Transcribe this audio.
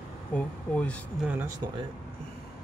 Or is, no, that's not it.